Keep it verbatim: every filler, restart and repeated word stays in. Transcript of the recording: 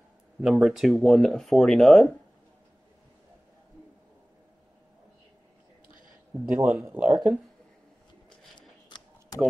Number two one forty-nine. Dylan Larkin. Going